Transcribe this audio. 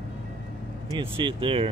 You can see it there.